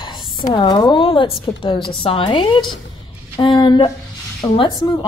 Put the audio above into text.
So let's put those aside and let's move